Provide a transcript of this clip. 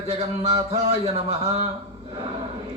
జగన్నాథాయ నమః.